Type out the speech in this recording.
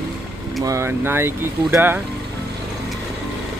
Menaiki kuda.